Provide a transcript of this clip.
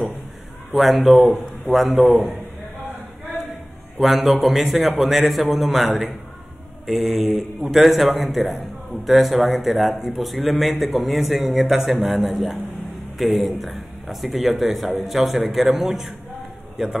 Cuando comiencen a poner ese bono madre, ustedes se van a enterar, ustedes se van a enterar y posiblemente comiencen en esta semana ya que entra. Así que ya ustedes saben. Chao, se les quiere mucho y hasta